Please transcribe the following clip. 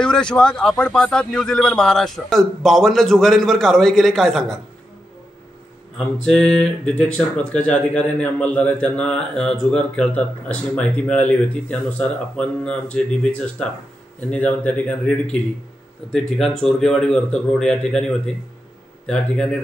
मयुरेश वाघ, आपण पाहतात न्यूज 11 महाराष्ट्र. 52 जुगारींवर कारवाई केली, काय सांगाल? आमचे डिटेक्शन पथकाचे अधिकारी आणि अंमलदार आहेत, त्यांना जुगार खेळतात अशी माहिती मिळाली होती. त्यानुसार आपण आमचे डीबीचे स्टाफ यांनी जाऊन त्या ठिकाणी रेड केली, तर ते ठिकाण चोरगेवाडी वर्तक रोड या ठिकाणी होते. त्या ठिकाणी.